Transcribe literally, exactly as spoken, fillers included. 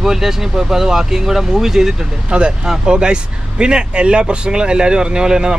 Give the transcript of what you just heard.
Police സ്റ്റേഷനിൽ പോയപ്പോൾ അത് വാക്കിയും കൂടെ മൂവ് ചെയ്തിട്ടുണ്ട്. അതെ. ഓ ഗൈസ്, പിന്നെ എല്ലാ പ്രശ്നങ്ങളും എല്ലാവരും പറഞ്ഞ പോലെ തന്നെ.